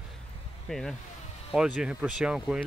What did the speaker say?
Bene, oggi proseguiamo con il